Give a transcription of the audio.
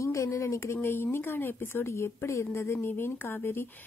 நீங்கள் என்ன நினைக்கிறீங்க? இன்னைக்கான எபிசோடு எப்படி இருந்தது? நிவின் காவேரி